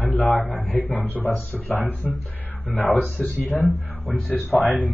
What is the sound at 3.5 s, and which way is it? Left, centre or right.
Speech, left.